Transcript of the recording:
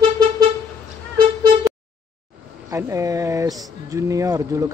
ANS Junior julukan.